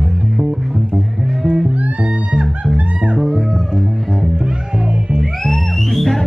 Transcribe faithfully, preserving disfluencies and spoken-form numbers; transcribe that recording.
Is that